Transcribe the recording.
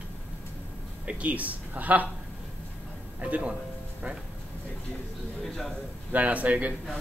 Equis. Haha. I did one, right? Good job. Did I not say it good?